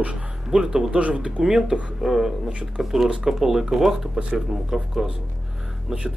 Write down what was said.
Более того, даже в документах, значит, которые раскопала Эковахта по Северному Кавказу, значит,